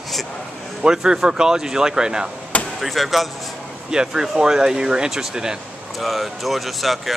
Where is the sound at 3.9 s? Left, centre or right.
Centre.